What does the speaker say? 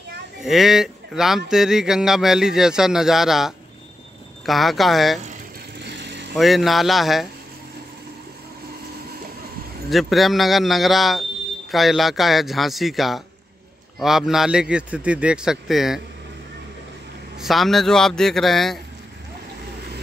ये राम तेरी गंगा मैली जैसा नज़ारा कहाँ का है। और ये नाला है जो प्रेमनगर नगरा का इलाका है झांसी का। और आप नाले की स्थिति देख सकते हैं। सामने जो आप देख रहे हैं।